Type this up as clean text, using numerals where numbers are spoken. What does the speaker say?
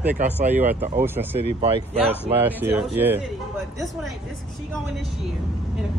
I think I saw you at the Ocean City Bike Fest last year. Ocean City, but this one ain't this. She going this year. In a